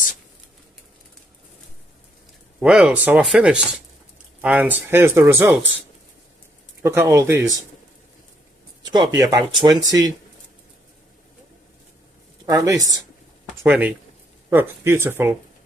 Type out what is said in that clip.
Well, so I finished, and here's the result. Look at all these. It's got to be about 20, at least 20. Look, beautiful.